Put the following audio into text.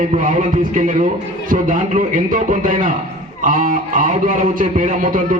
ఆవులను తీసుకెళ్లారు. సో దాంట్లో ఎంతో కొంతైనా ఆ ఆవు ద్వారా వచ్చే పేడ మూత్రంతో.